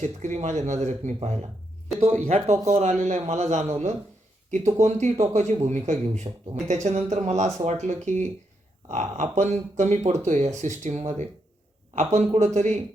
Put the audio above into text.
शेतकरी माझ्या नजरेत मी पाहिला. तो ह्या टोकावर आलेला आहे. मला जाणवलं की तो कोणतीही टोकाची भूमिका घेऊ शकतो. त्याच्यानंतर मला असं वाटलं की आपण कमी पडतो या सिस्टीममध्ये, आपण कुठंतरी.